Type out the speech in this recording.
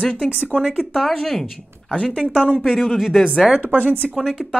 A gente tem que se conectar, gente. A gente tem que estar num período de deserto para a gente se conectar.